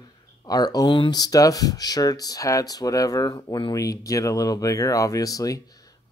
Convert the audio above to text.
our own stuff, shirts, hats, whatever, when we get a little bigger, obviously.